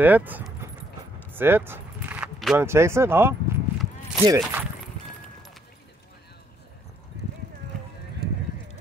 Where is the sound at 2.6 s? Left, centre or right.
Centre.